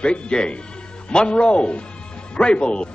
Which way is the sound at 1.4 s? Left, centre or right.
Left.